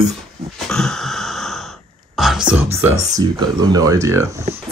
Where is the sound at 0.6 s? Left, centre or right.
Centre.